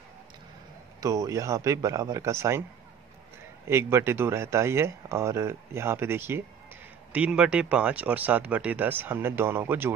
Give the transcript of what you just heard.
तो यहाँ पे बराबर का साइन 1/2 रहता ही है। और यहाँ पे देखिए 3/5 और 7/10 हमने दोनों को जोड़।